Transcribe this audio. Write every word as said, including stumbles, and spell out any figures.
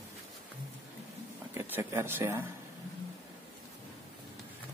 Pakai jack R C A.